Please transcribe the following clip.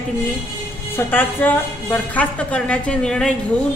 त्यांनी स्वतःचं बरखास्त करण्याचे निर्णय घेऊन.